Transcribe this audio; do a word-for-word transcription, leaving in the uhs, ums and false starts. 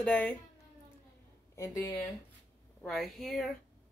Today. And then right here.